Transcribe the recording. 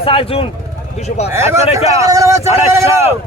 4 June 205 800 টাকা, 250।